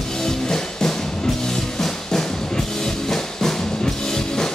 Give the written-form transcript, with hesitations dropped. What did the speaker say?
(no speech)